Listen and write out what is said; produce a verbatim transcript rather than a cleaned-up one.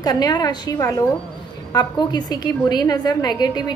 कन्या राशि वालों, आपको किसी की बुरी नज़र, नेगेटिविटी।